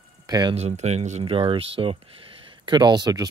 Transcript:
pans and things and jars, so could also just